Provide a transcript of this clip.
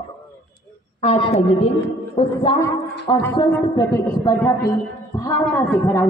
आज का ये दिन उत्साह और स्वस्थ प्रतिस्पर्धा की भावना से भरा।